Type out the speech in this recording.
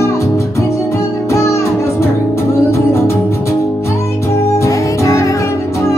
It's another ride. That was perfect. Put a little. Hey girl, hey girl, give it time.